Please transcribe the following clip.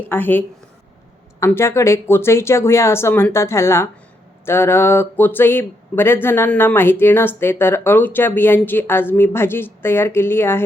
आहे. आमच्याकडे कोचईच्या घुया असं म्हणतात ह्याला. तर कोचई बऱ्याच जणांना माहिती नसते. तर अळूच्या बियांची आज मी भाजी तयार केली आहे.